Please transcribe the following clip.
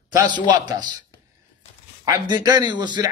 Taasi waa taas. Cabdiqani wasiir.